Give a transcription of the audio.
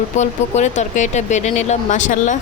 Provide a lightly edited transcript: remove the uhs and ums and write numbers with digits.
অল্প অল্প করে তরকারিটা বেড়ে নিলাম মাশাআল্লাহ।